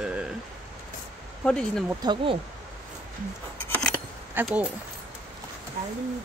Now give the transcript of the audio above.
버리지는 못하고, 아이고.